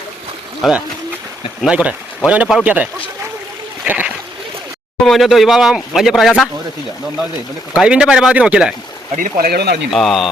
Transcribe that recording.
അതെ, എന്നായിക്കോട്ടെ. ഓനോന്റെ പഴ കുട്ടിയാത്രേ. മോനോ ഒഴിവാവാൻ വലിയ പ്രയാസ. കഴിവിന്റെ പരമാവധി നോക്കിയല്ലേ? അടിയിൽ കൊലകളും നിറഞ്ഞില്ല. ആ.